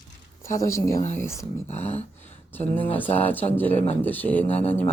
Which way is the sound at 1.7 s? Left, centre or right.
Left.